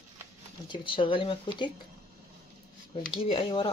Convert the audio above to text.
انتي بتشغلي مكوتك وتجيبي اي ورق.